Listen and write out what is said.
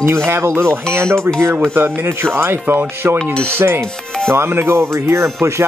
And you have a little hand over here with a miniature iPhone showing you the same. Now I'm going to go over here and push